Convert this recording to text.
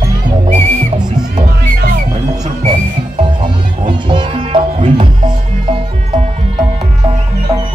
Mawon Official Remixer by Family Project Remix.